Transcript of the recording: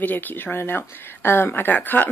Video keeps running out. I got cotton.